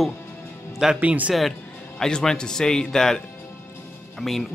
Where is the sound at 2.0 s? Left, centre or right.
Centre.